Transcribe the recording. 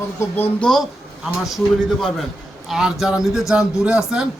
আপাতত বন্ধ, আমার শোরুমে নিতে পারবেন। আর যারা নিতে চান, দূরে আছেন।